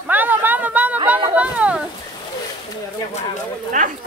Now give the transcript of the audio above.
Vamos, vamos, vamos, vamos, vamos.